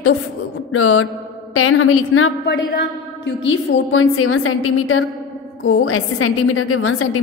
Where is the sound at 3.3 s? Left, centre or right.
Left.